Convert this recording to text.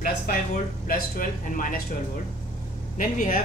Plus 5 volt, plus 12 and minus 12 volt. Then we have